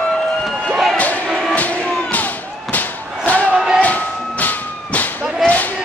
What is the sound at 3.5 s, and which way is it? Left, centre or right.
Music, centre.